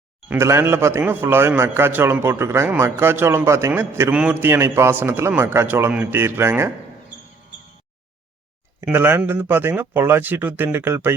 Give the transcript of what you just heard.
இந்த லேண்டில் பார்த்தீங்கன்னா ஃபுல்லாகவே மக்காச்சோளம் போட்டிருக்கிறாங்க. மக்காச்சோளம் பார்த்தீங்கன்னா திருமூர்த்தி அணை பாசனத்தில் மக்காச்சோளம் நட்டியிருக்கிறாங்க. இந்த லேண்ட்லேருந்து பார்த்தீங்கன்னா பொள்ளாச்சி டு திண்டுக்கல்.